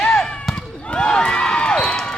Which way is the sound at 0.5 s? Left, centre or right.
Left.